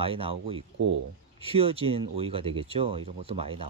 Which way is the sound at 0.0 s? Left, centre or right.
Centre.